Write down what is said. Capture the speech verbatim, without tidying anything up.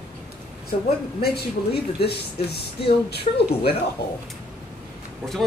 So what makes you believe that this is still true at all? We're still